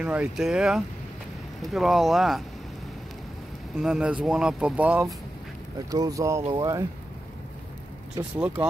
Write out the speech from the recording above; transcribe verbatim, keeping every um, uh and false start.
Right there. Look at all that. And then there's one up above that goes all the way. Just look on.